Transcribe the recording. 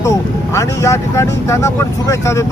आणि या ठिकाणी त्यांना पण शुभेच्छा देतो.